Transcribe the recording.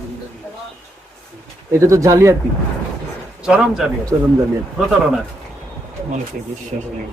এটা তো জালিয়াতি, চরম জালিয়াতি, চরম জালিয়াতি, প্রতারণা। মানুষের বিশ্বাস।